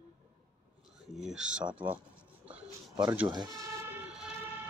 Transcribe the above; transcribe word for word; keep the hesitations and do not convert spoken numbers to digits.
ये सातवां पर जो है।